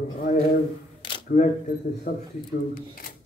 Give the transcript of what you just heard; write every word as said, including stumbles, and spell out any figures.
I have to act as a substitute.